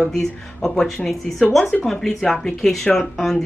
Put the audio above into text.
Of this opportunity. So once you complete your application on the